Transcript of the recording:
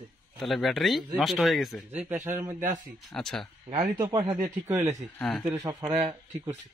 তাহলে ব্যাটারি নষ্ট হয়ে গেছে। যে প্রেসারের মধ্যে আছি। আচ্ছা, গাড়ি তো পয়সা দিয়ে ঠিক করে লেছি, ভিতরে সব সরায়া ঠিক করছি।